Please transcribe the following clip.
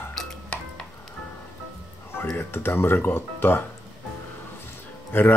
Oi, että tämmöisen kun ottaa.